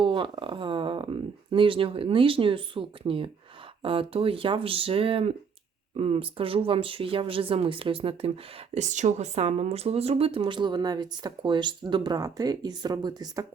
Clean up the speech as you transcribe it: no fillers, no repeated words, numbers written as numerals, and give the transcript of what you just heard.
Нижньої сукні, то я вже скажу вам, що я вже замислююсь над тим, з чого саме можливо зробити, можливо, навіть з такої ж добрати і зробити з такої.